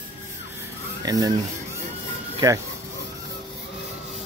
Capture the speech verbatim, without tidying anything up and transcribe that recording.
And then, okay.